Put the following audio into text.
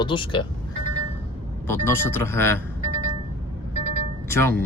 Poduszkę. Podnoszę trochę ciągnik.